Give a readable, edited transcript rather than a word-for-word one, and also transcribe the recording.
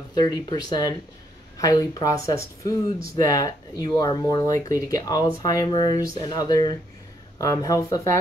30% highly processed foods, that you are more likely to get Alzheimer's and other health effects.